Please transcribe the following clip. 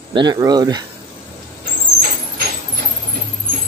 Bennett Road.